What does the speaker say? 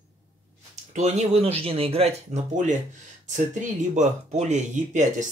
то они вынуждены играть на поле c3 либо поле e5.